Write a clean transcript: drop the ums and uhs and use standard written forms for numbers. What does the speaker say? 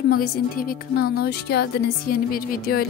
Magazin TV kanalına hoş geldiniz. Yeni bir video ile.